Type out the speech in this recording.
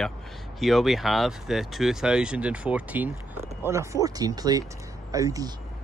Here we have the 2014 on a 14 plate Audi.